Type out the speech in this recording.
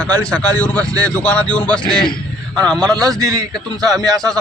सकाळी सकाळी येऊन बसले, दुकानात येऊन बसले आणि आम्हाला लस दिली की तुमचा आम्ही असा असा.